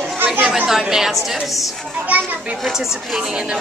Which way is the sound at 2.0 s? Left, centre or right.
Right.